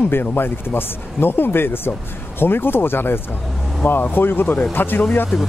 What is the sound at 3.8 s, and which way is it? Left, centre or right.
Speech, left.